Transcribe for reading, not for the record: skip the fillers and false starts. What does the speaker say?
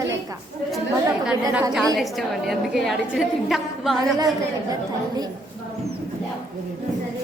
లెక్క. మళ్ళీ ఒక బిడ్డ నాకు చాలా ఇష్టం అండి, అందుకే అడిచిన తింటా బాగా. మళ్ళీ ఒక బిడ్డ తల్లి.